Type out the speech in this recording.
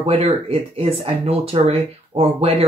Whether it is a notary or whether